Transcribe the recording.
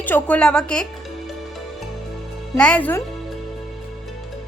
Choco lava cake नाही अजून.